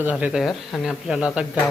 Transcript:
झाले तयार आणि आपल्याला आता गाव.